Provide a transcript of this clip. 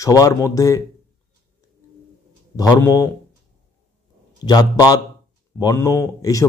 সবার মধ্যে ধর্ম, জাতপাত, বর্ণ এইসব।